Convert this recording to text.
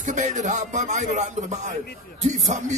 Gemeldet haben beim ein oder anderen Mal. Die Familie.